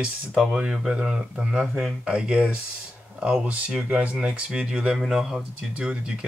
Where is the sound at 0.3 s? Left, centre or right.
Centre.